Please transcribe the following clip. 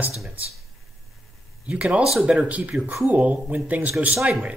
Estimates. You can also better keep your cool when things go sideways.